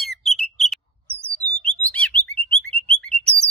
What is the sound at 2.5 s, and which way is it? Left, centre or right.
Bird, right.